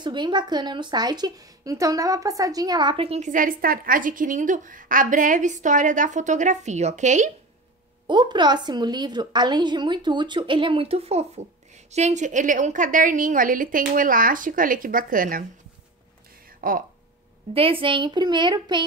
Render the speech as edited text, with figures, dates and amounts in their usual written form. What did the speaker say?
Bem bacana no site, então dá uma passadinha lá pra quem quiser estar adquirindo a breve história da fotografia, ok? O próximo livro, além de muito útil, ele é muito fofo. Gente, ele é um caderninho, olha, ele tem um elástico, olha que bacana. Ó, desenho primeiro,